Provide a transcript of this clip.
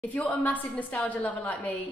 If you're a massive nostalgia lover like me,